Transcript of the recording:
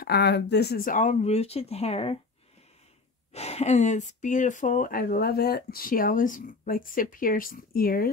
This is all rooted hair, and it's beautiful. I love it. She always likes to pierce ears.